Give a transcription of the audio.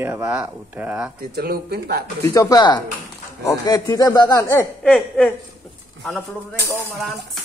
Ya Pak, udah. Dicelupin Pak. Terus. Dicoba. Oke, ditembakkan. Ana pelurune kok malahan.